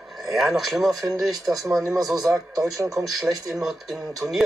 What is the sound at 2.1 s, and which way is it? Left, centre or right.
Speech, right.